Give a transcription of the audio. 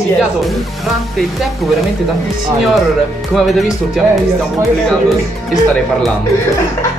Consigliato durante il tempo veramente tantissimi horror. Come avete visto, ultimamente stiamo pubblicando e starei parlando.